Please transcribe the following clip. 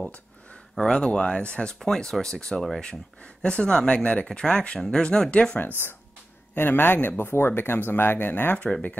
Or otherwise has point source acceleration. This is not magnetic attraction. There's no difference in a magnet before it becomes a magnet and after it becomes.